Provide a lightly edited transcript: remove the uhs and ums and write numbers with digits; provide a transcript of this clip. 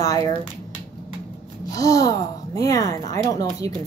Oh man, I don't know if you can